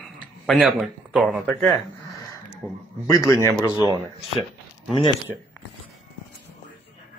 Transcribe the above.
Понятно, кто она такая. Быдло необразованное. Все. У меня все.